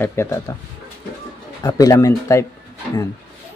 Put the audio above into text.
Type yata to. Filament type. Yan.